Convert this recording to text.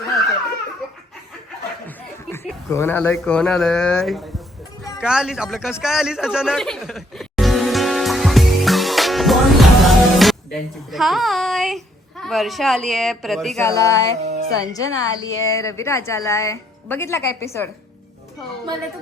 कोण आलंय, कोण आलंय? काय आलीस आपलं, कस काय आलीस अचानक? हाय, वर्षा आली आहे, प्रतीक आलाय, संजना आली आहे, रविराज आलाय. बघितला का एपिसोड?